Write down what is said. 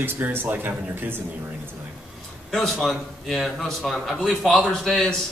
Experience like having your kids in the arena tonight? It was fun. Yeah, it was fun. I believe Father's Day is.